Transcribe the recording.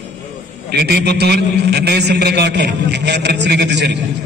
DT Puthur, NIS Kattoor എൻട്രൻസിലേക്ക് എത്തിച്ചേരും.